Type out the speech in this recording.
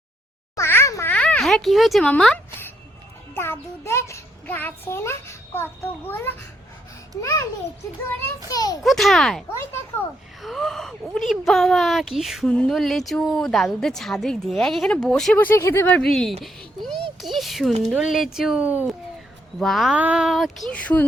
মা। হ্যাঁ, কি হয়েছে মামা? দাদুদের গাছে না কতগুলো না লিচু ধরেছে। কোথায়? ওই দেখো। ওরে বাবা, কি সুন্দর লেচু! দাদুদের ছাদে দেখ, এখানে বসে বসে খেতে পারবি। কি সুন্দর লেচু, বাহ, কি সুন্দর।